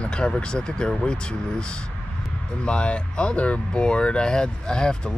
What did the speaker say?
The cover, because I think they're way too loose. In my other board, I have to